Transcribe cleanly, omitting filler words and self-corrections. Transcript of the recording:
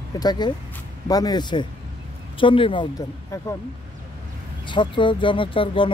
এটাকে বানিয়েছে চন্দ্রিমা উদ্যান। এখন ছাত্র জনতার গণ